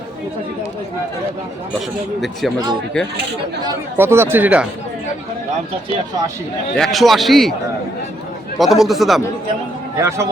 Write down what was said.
দর্শক, দেখছি আমরা গরুটিকে। কত যাচ্ছে সেটা? দাম চাচ্ছি 180। 180। কত বলতেছে দাম? 150।